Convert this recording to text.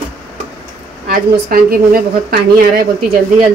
आज मुस्कान के मुंह में बहुत पानी आ रहा है, बोलती जल्दी जल्दी।